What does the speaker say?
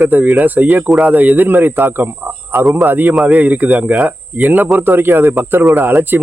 விட செய்யக்கூடாத எதிர்மறை தாக்கம் ரொம்ப அதிகமாகவே இருக்குது அங்கே. என்னை பொறுத்த வரைக்கும் அது பக்தர்களோட அலட்சியம்.